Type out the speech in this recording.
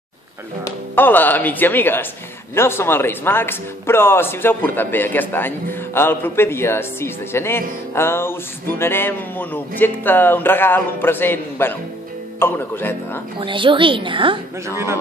Hola, amics i amigues! No som els Reis Mags, però si us heu portat bé aquest any, el proper dia 6 de gener us donarem un objecte, un regal, un present, bueno, alguna coseta. Una joguina? Una joguina.